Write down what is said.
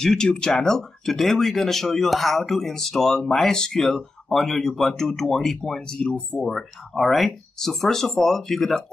YouTube channel. Today we're going to show you how to install MySQL on your Ubuntu 20.04. Alright, so first of all, you're going to